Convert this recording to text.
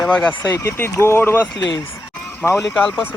हे बघा सई किती गोड बसली. माऊली कालपासून.